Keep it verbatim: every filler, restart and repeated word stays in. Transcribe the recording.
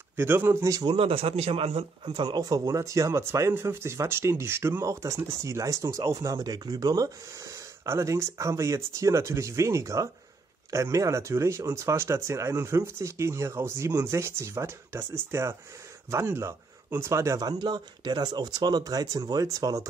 Wir dürfen uns nicht wundern, das hat mich am Anfang auch verwundert. Hier haben wir zweiundfünfzig Watt stehen, die stimmen auch, das ist die Leistungsaufnahme der Glühbirne. Allerdings haben wir jetzt hier natürlich weniger, äh, mehr natürlich, und zwar statt den einundfünfzig gehen hier raus siebenundsechzig Watt, das ist der Wandler. Und zwar der Wandler, der das auf zweihundertdreizehn Volt,